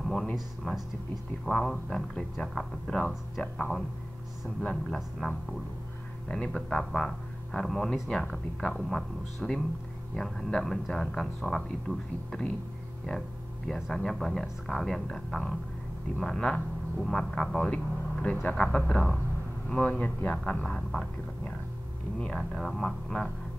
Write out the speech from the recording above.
Harmonis Masjid Istiqlal dan Gereja Katedral sejak tahun 1960. Nah, ini betapa harmonisnya ketika umat muslim yang hendak menjalankan sholat Idul Fitri, ya biasanya banyak sekali yang datang, di mana umat Katolik, Gereja Katedral menyediakan lahan parkirnya. Ini adalah makna.